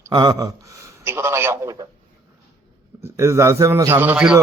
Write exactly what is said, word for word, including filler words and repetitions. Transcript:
হ্যাঁ। এই কথা নাকি আপনি কইতেন? এই জালসে মানে সামনে ছিল।